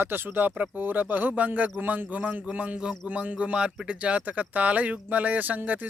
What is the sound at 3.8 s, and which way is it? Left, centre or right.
Speech, right.